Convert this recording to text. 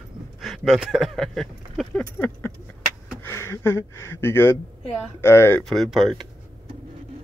Not that hard. You good? Yeah. All right, put it in park.